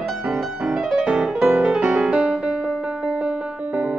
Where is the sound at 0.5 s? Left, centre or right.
Centre.